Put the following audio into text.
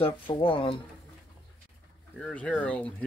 Except for one. Here's Harold.